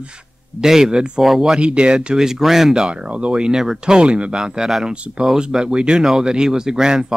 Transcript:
David for what he did to his granddaughter, although he never told him about that, I don't suppose, but we do know that he was the grandfather.